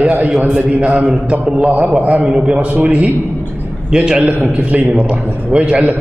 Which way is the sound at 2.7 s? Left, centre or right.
Right.